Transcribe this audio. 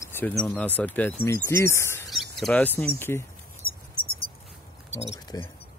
Сегодня у нас опять метис, красненький. Ух ты.